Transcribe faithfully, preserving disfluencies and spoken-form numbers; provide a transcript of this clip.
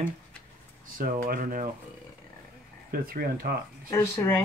So I don't know. Put a three on top. There's three.